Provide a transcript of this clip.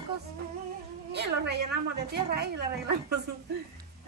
Y los rellenamos de tierra y lo arreglamos.